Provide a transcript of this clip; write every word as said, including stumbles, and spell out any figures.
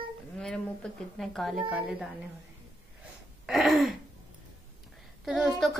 मेरे मुंह पे कितने काले काले दाने हो रहे हैं। तो दोस्तों।